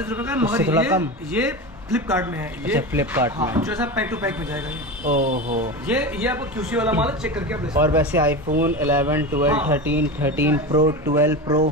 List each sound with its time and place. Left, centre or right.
0.1 s a man's voice: centre
5.0 s speech: right
5.9 s a man's voice: centre